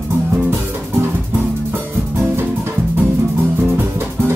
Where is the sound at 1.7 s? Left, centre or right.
Right.